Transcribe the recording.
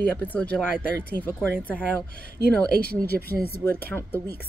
Up until July 13th, according to how, you know, ancient Egyptians would count the weeks.